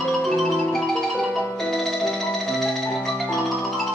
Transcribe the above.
(no speech)